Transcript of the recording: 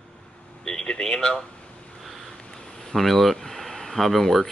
Did you get the email? Let me look. I've been working.